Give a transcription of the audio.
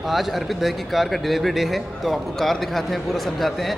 आज अर्पित भाई की कार का डिलीवरी डे है, तो आपको कार दिखाते हैं, पूरा समझाते हैं।